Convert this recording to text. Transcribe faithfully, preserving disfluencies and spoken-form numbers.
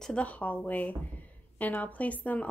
to the hallway, and I'll place them